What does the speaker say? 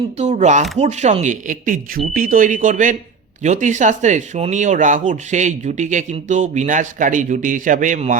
কিন্তু রাহুর সঙ্গে একটি জুটি তৈরি করবেন। জ্যোতিষশাস্ত্রে শনি ও রাহুর সেই জুটিকে কিন্তু বিনাশকারী জুটি হিসাবে।